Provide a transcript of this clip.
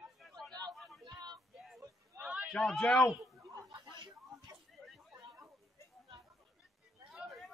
Good job, Joe.